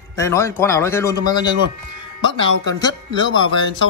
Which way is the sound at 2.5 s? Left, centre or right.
Right.